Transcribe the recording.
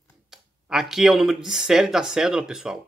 Aqui é o número de série da cédula, pessoal.